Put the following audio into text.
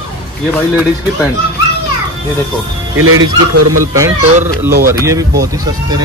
ये भाई लेडीज की पैंट, ये देखो, ये लेडीज की फॉर्मल पैंट और लोअर, ये भी बहुत ही सस्ते।